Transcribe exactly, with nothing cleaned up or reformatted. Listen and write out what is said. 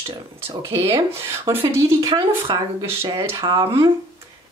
Stimmt, okay? Und für die, die keine Frage gestellt haben,